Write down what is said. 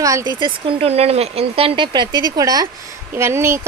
వాళ్ళు తీసేసుకుంటూ ఉండడమే. ఎందుకంటే ప్రతిదీ కూడా ఇవన్నీ.